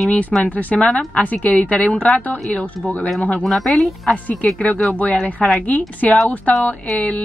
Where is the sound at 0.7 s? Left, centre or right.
Centre.